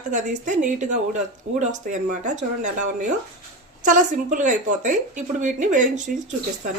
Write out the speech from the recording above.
తీస్తే నీట్గా ఊడొస్తాయి అన్నమాట. చూడండి ఎలా ఉన్నాయో, చాలా సింపుల్గా అయిపోతాయి. ఇప్పుడు వీటిని వేయించి చూపిస్తాను.